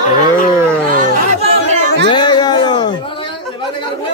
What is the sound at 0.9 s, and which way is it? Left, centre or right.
Speech, right.